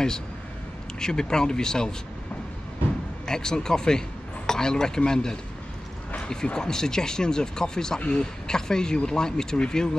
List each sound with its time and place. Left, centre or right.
0.9 s speech: centre
3.3 s speech: centre